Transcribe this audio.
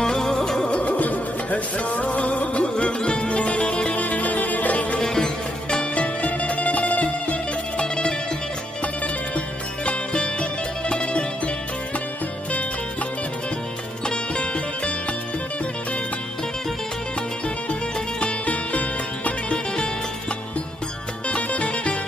Hesabım var.